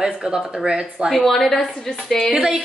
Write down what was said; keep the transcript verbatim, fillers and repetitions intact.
Goes off at the Ritz. Like he wanted us to just stay. He's like, you